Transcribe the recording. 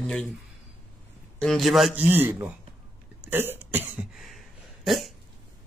Nnyonyi njiba yiino.